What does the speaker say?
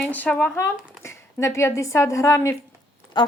Менша вага на 50 грамів. А